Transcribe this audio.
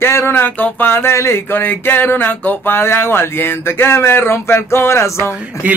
Quiero una copa de licor y quiero una copa de aguardiente que me rompe el corazón. Y